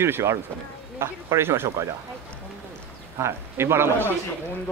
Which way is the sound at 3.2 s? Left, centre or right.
Right.